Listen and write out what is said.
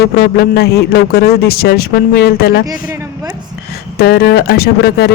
Problem नाही, लवकरच discharge पण मिळेल त्याला. तर अशा प्रकारे.